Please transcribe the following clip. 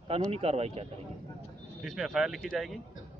कानूनी कार्रवाई क्या करेंगे? इसमें एफआईआर लिखी जाएगी।